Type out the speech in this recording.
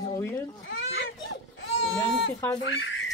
اوین؟ یعنی چی خردن؟